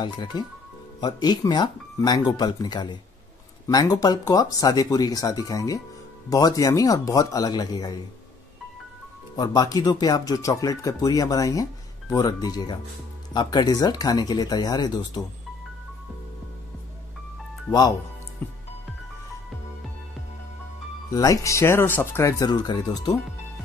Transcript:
के रखें और एक में आप मैंगो पल्प निकालें। मैंगो पल्प को आप सादे पूरी के साथ ही खाएंगे, बहुत यमी और बहुत अलग लगेगा ये। और बाकी दो पे आप जो चॉकलेट का पूरियां बनाई हैं वो रख दीजिएगा। आपका डिजर्ट खाने के लिए तैयार है दोस्तों। Wow. Like, share और सब्सक्राइब जरूर करें दोस्तों।